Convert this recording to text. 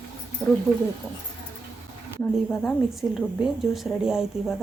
ರುಬ್ಬಬೇಕು. ನೋಡಿ, ಇವಾಗ ಮಿಕ್ಸಿಲಿ ರುಬ್ಬಿ ಜ್ಯೂಸ್ ರೆಡಿ ಆಯಿತು ಇವಾಗ.